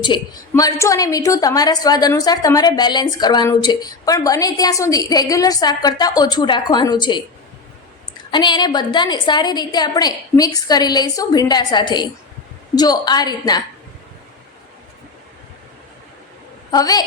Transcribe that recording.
છે. મરચું અને મીઠું તમારા સ્વાદ અનુસાર તમારે બેલેન્સ કરવાનું છે, પણ બને ત્યાં સુધી રેગ્યુલર શાક કરતાં ઓછું રાખવાનું છે. અને એને બધાને સારી રીતે આપણે મિક્સ કરી લઈશું ભીંડા સાથે. જો, આ રીતના. હવે.